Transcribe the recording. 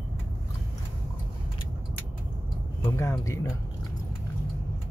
Bấm ga một tí nữa.